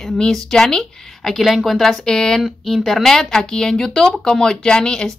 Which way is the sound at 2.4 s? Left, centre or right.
Centre.